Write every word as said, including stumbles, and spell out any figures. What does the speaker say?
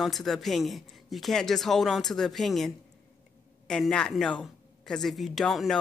On to the opinion. You can't just hold on to the opinion and not know. 'Cause if you don't know,